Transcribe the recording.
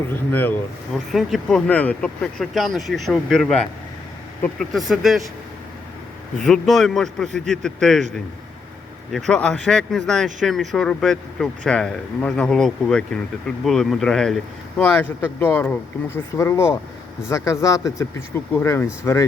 Згнило. Форсунки погнили. Тобто, якщо тянеш, їх ще обірве. Тобто ти сидиш з одною можеш просидіти тиждень. Якщо, а ще як не знаєш чим і що робити, то взагалі можна головку викинути. Тут були мудрагелі. Ну, а що так дорого, тому що сверло заказати це під штуку гривень сварить.